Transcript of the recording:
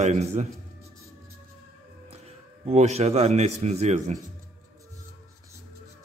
Tarihinizi. Bu boşluğa da anne isminizi yazın.